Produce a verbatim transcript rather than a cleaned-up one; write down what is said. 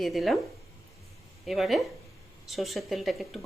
দিয়ে দিলাম। এবারে সর্ষের তেলটাকে একটু।